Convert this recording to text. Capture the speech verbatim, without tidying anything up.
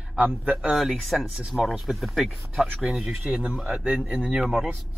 Um, the early Sensus models with the big touchscreen, as you see in the, uh, in, in the newer models.